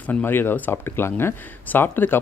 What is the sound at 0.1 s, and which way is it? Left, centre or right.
Speech, left.